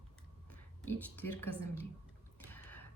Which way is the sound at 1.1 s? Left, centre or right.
Left.